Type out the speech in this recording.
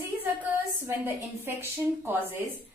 Disease occurs when the infection causes